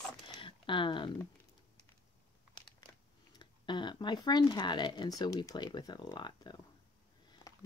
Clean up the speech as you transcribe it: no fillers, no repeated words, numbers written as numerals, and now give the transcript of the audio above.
My friend had it, and so we played with it a lot, though.